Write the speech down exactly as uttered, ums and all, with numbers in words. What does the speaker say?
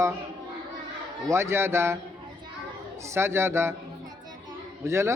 ওয়াজাদা, সাজাদা। বুঝা গেল?